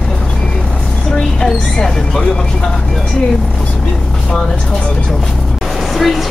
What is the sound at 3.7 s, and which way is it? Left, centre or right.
Vehicle, centre.